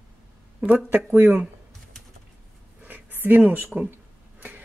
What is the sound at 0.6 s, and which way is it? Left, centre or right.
Speech, right.